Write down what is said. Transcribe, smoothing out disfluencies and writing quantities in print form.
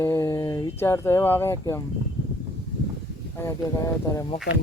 વિચાર તો એવા આવે કે આમ અહીંયા ક્યાંક અહીંયા તારે મકાન.